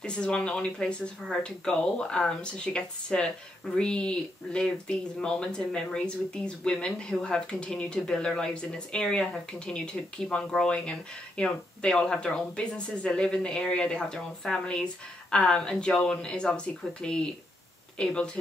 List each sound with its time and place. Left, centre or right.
0.0 s speech: centre